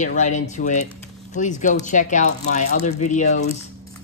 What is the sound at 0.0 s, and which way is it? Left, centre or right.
Speech, left.